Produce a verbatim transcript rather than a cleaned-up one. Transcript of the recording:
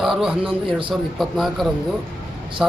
ಆರು ಹನ್ನೊಂದು ಎರಡು ಸಾವಿರದ ಇಪ್ಪತ್ತ್ನಾಲ್ಕರಂದು.